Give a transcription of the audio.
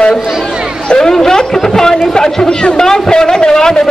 Oyuncak kütüphanesi açılışından sonra devam edecek.